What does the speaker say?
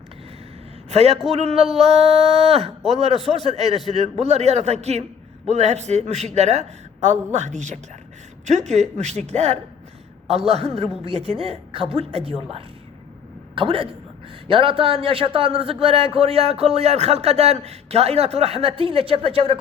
Feyekulunallah. Onlara sorsan ey Resulüm, bunları yaratan kim? Bunlar hepsi müşriklere Allah diyecekler. Çünkü müşrikler Allah'ın rububiyetini kabul ediyorlar. Kabul ediyorlar. Yaratan, yaşatan, rızık veren, koruyan, kollayan, halk eden, kainatı rahmetiyle çepeçevre.